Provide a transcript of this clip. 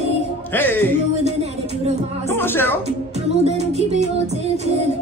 Hey. Come on, Cheryl. I know that I'm keeping your attention.